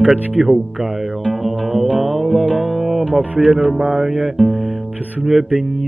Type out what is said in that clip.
Kačky houkaj, jo. La, la, la, mafie normálně přesunuje peníze.